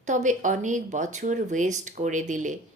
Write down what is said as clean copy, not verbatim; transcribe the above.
তবে অনেক বছর ওয়েস্ট করে দিলে।